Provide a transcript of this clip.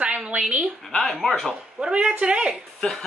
I'm Lainey. And I'm Marshall. What do we got today?